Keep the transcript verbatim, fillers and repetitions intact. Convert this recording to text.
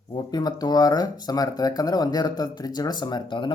O P ಮತ್ತು O R ಸಮ ಇರ್ತವೆ, ಯಾಕಂದ್ರೆ ಒಂದೇ ವೃತ್ತದ ತ್ರಿಜ್ಯಗಳು ಸಮ ಇರ್ತವೆ. ಅದನ್ನು.